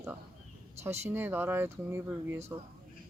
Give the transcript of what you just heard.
자신의 나라의 독립을 위해서.